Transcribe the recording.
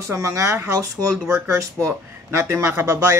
Sa mga household workers po natin mga kababayan.